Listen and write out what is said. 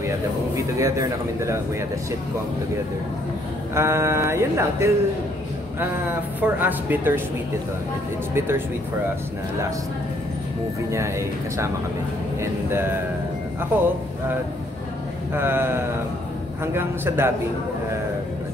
We had a movie together na kami dalawa. We had a sitcom together. Yun lang. Till, for us, bittersweet ito. It's bittersweet for us na last movie niya ay kasama kami. And ako, hanggang sa dubbing,